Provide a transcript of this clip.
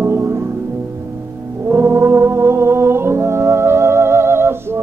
(no speech)